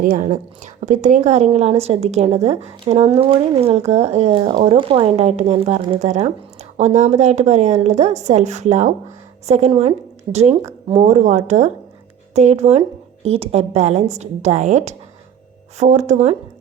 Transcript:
കാര്യമാണ്. അപ്പോൾ ഇത്രയും കാര്യങ്ങളാണ് ശ്രദ്ധിക്കേണ്ടത്. ഞാൻ ഒന്നുകൂടി നിങ്ങൾക്ക് ഓരോ പോയിൻ്റായിട്ട് ഞാൻ പറഞ്ഞു തരാം. ഒന്നാമതായിട്ട് പറയാനുള്ളത് self love. Second one, drink more water. Third one, eat a balanced diet. Fourth one,